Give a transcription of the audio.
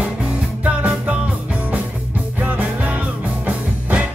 Thanatos, Gamelan.